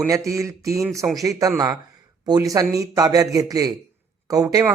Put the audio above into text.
पुण्यातील तीन संशयितांना पोलिसांनी ताब्यात घेतले. कवठे.